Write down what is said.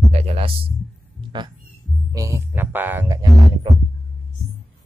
Nggak jelas. Nah, ini kenapa nggak nyala nih bro?